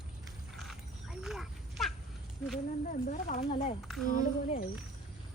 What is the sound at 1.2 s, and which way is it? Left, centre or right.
Roaring cats, centre.